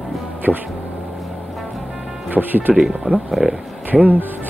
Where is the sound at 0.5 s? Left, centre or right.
Right.